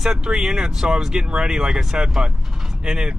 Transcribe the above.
Said 3 units, so I was getting ready, like I said, but and it